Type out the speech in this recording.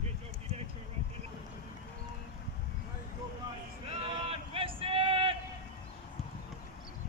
Question.